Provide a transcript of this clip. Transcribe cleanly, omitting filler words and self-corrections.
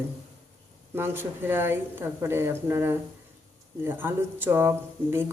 মাংস ফ্রাই, তারপরে আপনারা আলুর চপ, বেগুন।